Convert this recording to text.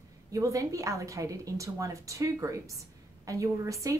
You will then be allocated into one of two groups and you will receive